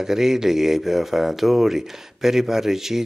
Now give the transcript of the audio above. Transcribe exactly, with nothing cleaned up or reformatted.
Sacrileghi e i profanatori, per i parricidi.